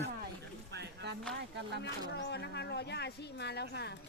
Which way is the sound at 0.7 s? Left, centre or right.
Right.